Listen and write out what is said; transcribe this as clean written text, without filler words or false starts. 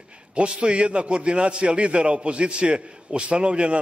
Postoji jedna koordinacija lidera opozicije ustanovljena.